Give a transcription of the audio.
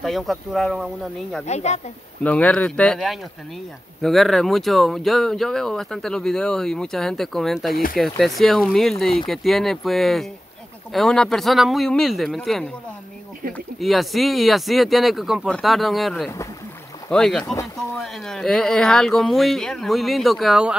Capturaron a una niña viva. Don R, usted, 19 años tenía. Don R, mucho, yo veo bastante los videos y mucha gente comenta allí que usted sí es humilde y que tiene, pues, Sí, es que como es una persona muy humilde, ¿me entiende? Y así se tiene que comportar, don R. Oiga, es algo muy, muy lindo que